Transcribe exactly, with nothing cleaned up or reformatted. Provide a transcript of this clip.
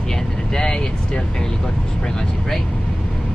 At the end of the day, it's still fairly good for spring oilseed rape.